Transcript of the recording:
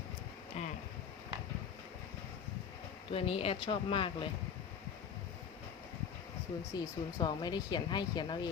ตัวนี้แอดชอบมากเลย 0402 ไม่ได้เขียนให้เขียนเอาเอง